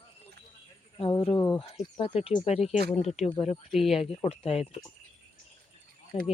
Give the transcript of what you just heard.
ಅವರು 20 ಟ್ಯೂಬರಿಗೆ ಒಂದು ಟ್ಯೂಬರು ಫ್ರೀಯಾಗಿ ಕೊಡ್ತಾಯಿದ್ದರು. ಹಾಗೆ.